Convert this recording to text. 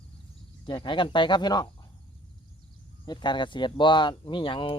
แก้ไขกันไปครับพี่น้อง เหตุการณ์เกษตรบ่มีหยัง